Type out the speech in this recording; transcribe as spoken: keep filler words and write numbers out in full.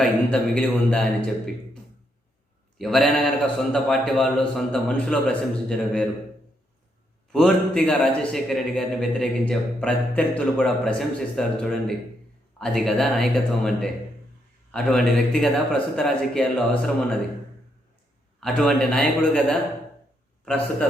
ఇంత మిగిలి ఉందా అని చెప్పి. ఎవరైనా కనుక సొంత పార్టీ వాళ్ళు, సొంత మనుషులు ప్రశంసించడం వేరు. పూర్తిగా రాజశేఖర రెడ్డి గారిని వ్యతిరేకించే ప్రత్యర్థులు కూడా ప్రశంసిస్తారు చూడండి, అది కదా నాయకత్వం అంటే. అటువంటి వ్యక్తి కదా ప్రస్తుత రాజకీయాల్లో అవసరం ఉన్నది. అటువంటి నాయకుడు కదా ప్రస్తుత.